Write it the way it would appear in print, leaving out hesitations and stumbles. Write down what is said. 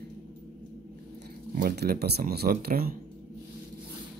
Vuelta le pasamos otra.